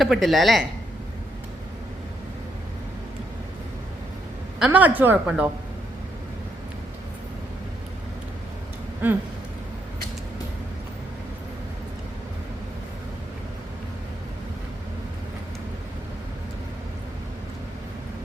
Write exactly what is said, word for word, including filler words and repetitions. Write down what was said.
ഇഷ്ടപ്പെട്ടില്ല അല്ലേ? അമ്മ കടിച്ചു കുഴപ്പമുണ്ടോ? ഉം.